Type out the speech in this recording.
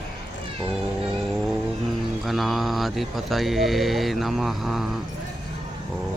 ఓం గణాధిపతయే నమః.